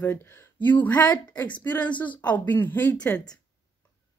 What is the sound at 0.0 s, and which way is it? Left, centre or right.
A woman's voice, left.